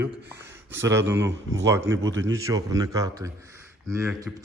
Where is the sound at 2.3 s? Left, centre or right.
Centre.